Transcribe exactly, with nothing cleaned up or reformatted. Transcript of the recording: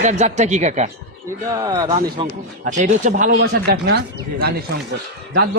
এটার জাতটা কি কাকা? এটা রানী শঙ্কর। আচ্ছা, এটা হচ্ছে ভালোবাসার ডাক না? রানী শঙ্কর। দাঁত।